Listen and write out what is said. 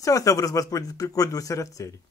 Sau asta vreau să vă spun despre conducerea țării.